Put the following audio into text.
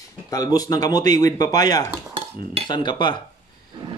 Talbos ng kamote with papaya. Saan ka pa?